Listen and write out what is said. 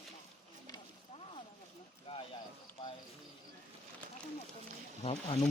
ครับอนุ